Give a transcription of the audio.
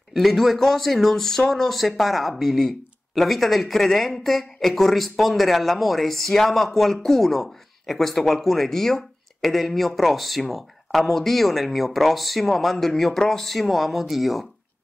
Le due cose non sono separabili. La vita del credente è corrispondere all'amore e si ama qualcuno, e questo qualcuno è Dio ed è il mio prossimo. Amo Dio nel mio prossimo, amando il mio prossimo amo Dio.